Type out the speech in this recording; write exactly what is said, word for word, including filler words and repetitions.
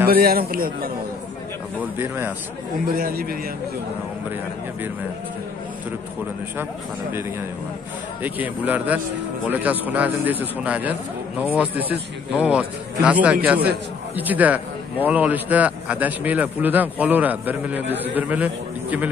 Bir yarim qilyapman hozir. Bo'ldi, bermayapsiz. O'n bir yarimga berganimiz yo'q. Mana o'n bir yarimga bermayapti. Turibdi qo'lini ushlab, mana bergan yo'q mana. E keyin bularda bolachasi xunajin desangiz xunajin, novvos desangiz novvos. Dastavkasi ichida mol olishda adashmanglar, pulidan qolaveradi. bir million desangiz bir million, ikki million.